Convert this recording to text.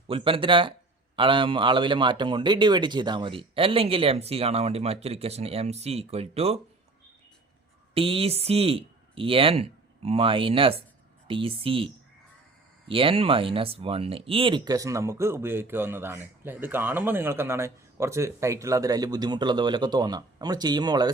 ഉൽപ്പന്നത്തിന്റെ അളവിലെ മാറ്റം കൊണ്ട് ഡിവൈഡ് ചെയ്താൽ മതി. അല്ലെങ്കിൽ MC കാണാൻ വേണ്ടി മറ്റൊരു equation, MC equal to TCn minus TCn minus one. ഈ ഒരു ഇക്വേഷൻ നമുക്ക് ഉപയോഗിക്കാവുന്നതാണ്, അല്ലേ? ഇത് കാണുമ്പോൾ നിങ്ങൾക്ക് എന്താണ്, കുറച്ച് ടൈറ്റുള്ളത്, അതിൽ ബുദ്ധിമുട്ടുള്ളത് പോലെയൊക്കെ തോന്നാം. നമ്മൾ ചെയ്യുമ്പോൾ വളരെ.